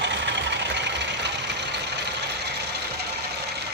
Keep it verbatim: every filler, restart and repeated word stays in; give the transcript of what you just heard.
(no speech)